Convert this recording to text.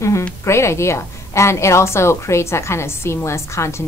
Great idea. And it also creates that kind of seamless continuity.